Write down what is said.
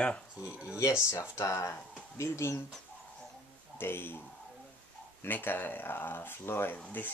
Yes, after building, they make a floor. This.